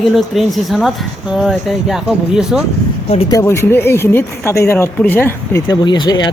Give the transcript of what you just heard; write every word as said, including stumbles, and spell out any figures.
গ'লোঁ ট্ৰেইন ষ্টেচনত। তো এতিয়া এতিয়া আকৌ বহি আছোঁ। তো তেতিয়া বহিছিলোঁ এইখিনিত, তাতে এতিয়া ৰ'দ পৰিছে, তো এতিয়া বহি আছোঁ ইয়াত।